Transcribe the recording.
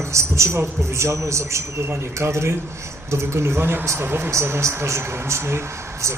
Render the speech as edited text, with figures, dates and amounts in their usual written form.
Spoczywa odpowiedzialność za przygotowanie kadry do wykonywania ustawowych zadań Straży Granicznej w